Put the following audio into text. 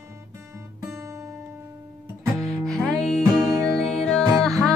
Hey little.